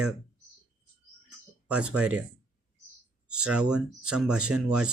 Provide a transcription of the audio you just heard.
पाच पायऱ्या: श्रावण, संभाषण, वाचन.